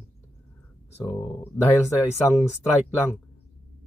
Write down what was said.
So dahil sa isang strike lang.